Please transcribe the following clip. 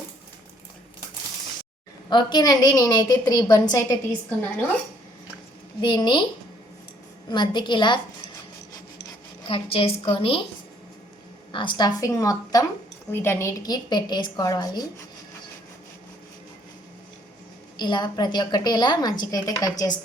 ఓకేనండి, నేనైతే 3 బన్స్ అయితే తీసుకున్నాను. దీన్ని మధ్యకి ఇలా కట్ చేసుకొని ఆ స్టఫింగ్ మొత్తం వీటన్నిటికీ పెట్టేసుకోవాలి. ఇలా ప్రతి ఒక్కటి ఇలా మధ్యకైతే కట్ చేసుకో.